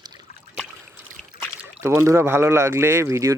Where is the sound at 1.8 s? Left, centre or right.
Right.